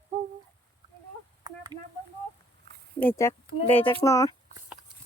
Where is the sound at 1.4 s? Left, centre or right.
Centre.